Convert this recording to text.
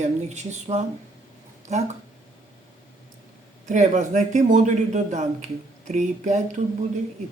Числа. Так? Треба знайти модулі доданків. 3 і 5 тут буде і.